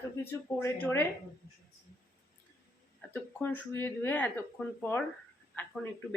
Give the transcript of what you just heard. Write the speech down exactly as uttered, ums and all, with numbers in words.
এত কিছু করে টোরে এতক্ষণ শুয়ে ধুয়ে এতক্ষণ পর এখন একটু।